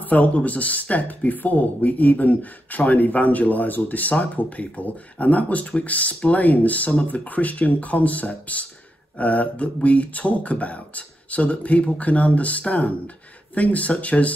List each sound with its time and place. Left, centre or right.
0.0 s speech: left